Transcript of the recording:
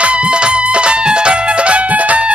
(no speech)